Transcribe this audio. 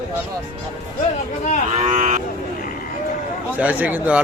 চাইছে কিন্তু।